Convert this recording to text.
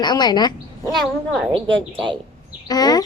เอาใหม่นะ ยังไม่หน่อยเยอะใจ ฮะ